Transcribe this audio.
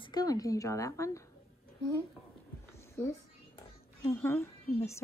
It's a good one. Can you draw that one? Mm-hmm. Yes. Uh-huh. And the